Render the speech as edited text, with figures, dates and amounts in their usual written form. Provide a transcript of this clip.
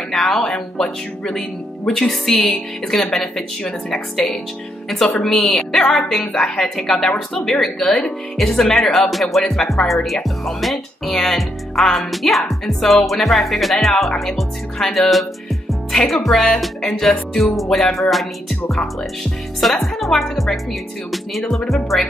Now and what you see is going to benefit you in this next stage. And so for me, there are things I had to take out that were still very good. It's just a matter of, okay, what is my priority at the moment? And yeah, and so whenever I figure that out, I'm able to kind of take a breath and just do whatever I need to accomplish. So that's kind of why I took a break from YouTube. Just needed a little bit of a break.